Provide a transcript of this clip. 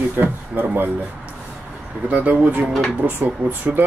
Как нормально. Когда доводим вот брусок вот сюда,